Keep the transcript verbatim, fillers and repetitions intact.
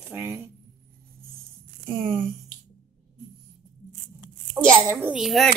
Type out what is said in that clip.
Friend. Mm. Yeah, that really hurt.